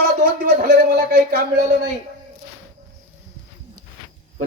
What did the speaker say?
2 दिवस झाले रे, मला काही काम मिळालं नाही. पण.